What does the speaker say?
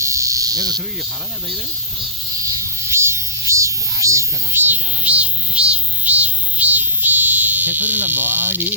내가 그러기 바라냐, 너희들? 아니야, 그건 바라지 않아요. 제 소리는 멀리.